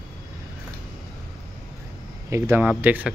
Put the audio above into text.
एकदम आप देख सकते।